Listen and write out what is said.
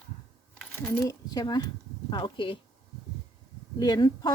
อันนี้ใช่ไหมโอเค เหรียญพ.